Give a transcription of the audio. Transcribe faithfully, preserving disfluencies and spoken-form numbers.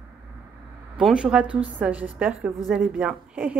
Bonjour à tous, j'espère que vous allez bien. Hey, hey.